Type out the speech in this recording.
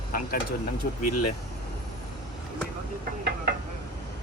ทั้งกันชนทั้งชุดวินเลย